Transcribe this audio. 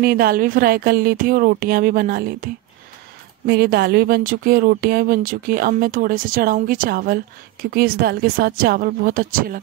मैंने दाल भी फ्राई कर ली थी और रोटियां भी बना ली थी। मेरी दाल भी बन चुकी है, रोटियां भी बन चुकी है। अब मैं थोड़े से चढ़ाऊंगी चावल, क्योंकि इस दाल के साथ चावल बहुत अच्छे लगते।